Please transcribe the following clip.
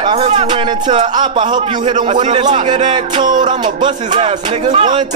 I heard you ran into a op, I hope you hit him with a lock. I see that nigga that told, I'ma bust his ass, nigga. One